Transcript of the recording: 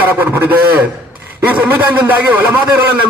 ಕೊಟ್ಬಿಟ್ಟಿದೆ. ಈ ಸಂವಿಧಾನದಿಂದಾಗಿ ಒಳಮಾದರಿಗಳನ್ನ.